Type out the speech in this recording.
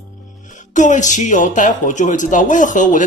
各位棋友待会就会知道为何我在。